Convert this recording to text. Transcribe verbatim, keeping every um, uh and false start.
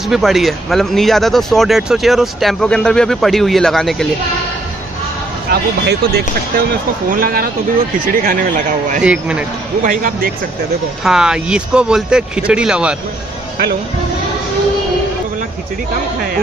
भी पड़ी है, मतलब नहीं ज़्यादा तो सौ डेढ़ सौ चेयर उस टेम्पो के अंदर भी अभी पड़ी हुई है लगाने के लिए। आप वो भाई को देख सकते हो, मैं उसको फ़ोन लगा रहा हूँ तो भी वो खिचड़ी खाने में लगा हुआ है। एक मिनट, वो भाई को आप देख सकते हो, देखो। हाँ, इसको बोलते हैं खिचड़ी लवर। हेलो, तो बोला खिचड़ी कम खाए।